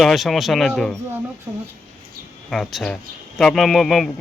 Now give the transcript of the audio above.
হয় সমস্যা নাই তো? জোয়ান হোক, সমস্যা। আচ্ছা, তো আপনার